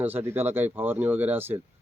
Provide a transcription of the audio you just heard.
साठी त्याला काही फवारणी वगैरे असेल.